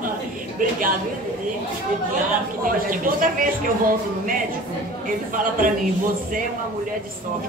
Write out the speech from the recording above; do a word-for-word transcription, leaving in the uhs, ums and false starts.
Obrigado, viu, Didi? Olha, toda vez que eu volto no médico, ele fala pra mim, você é uma mulher de sorte.